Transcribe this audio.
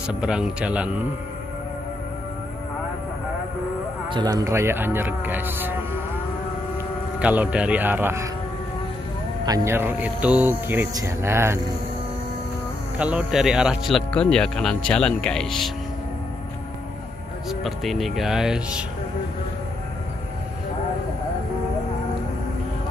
Seberang jalan Raya Anyer guys. Kalau dari arah Anyer itu kiri jalan. Kalau dari arah Cilegon ya kanan jalan guys. Seperti ini guys.